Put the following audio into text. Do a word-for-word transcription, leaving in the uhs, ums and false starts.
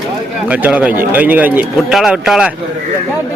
കച്ചവടം കഴിഞ്ഞ് കഴിഞ്ഞ് കഴിഞ്ഞ്. വിട്ടാളെ വിട്ടാളെ.